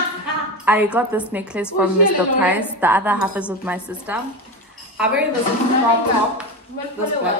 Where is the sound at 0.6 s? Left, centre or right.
Centre.